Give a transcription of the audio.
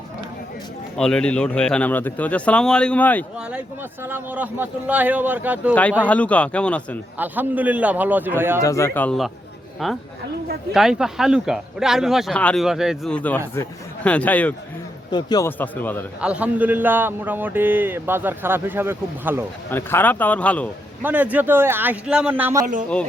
Already load হয়ে এখানে আমরা দেখতে পাচ্ছি। আসসালামু আলাইকুম ভাই। ওয়ালাইকুম আসসালাম ওয়া রাহমাতুল্লাহি ওয়া বারাকাতুহু। কাইফা হালুকা, কেমন আছেন? আলহামদুলিল্লাহ ভালো আছি ভাইয়া। জাযাকাল্লাহ। হ্যাঁ, কাইফা হালুকা, ওটা আরবি ভাষা। আরবি ভাষায় বুঝতে পারছে। হ্যাঁ, যাই হোক, তো কি অবস্থা আজকের বাজারে? আলহামদুলিল্লাহ মোটামুটি বাজার খারাপ হিসাবে খুব ভালো। মানে খারাপ আবার ভালো, মানে যেহেতু আসলাম আর নামা হলো। ও।